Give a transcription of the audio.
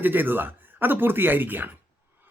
ചെയ്തതാ, അത് പൂർത്തിയായിരിക്കുകയാണ്.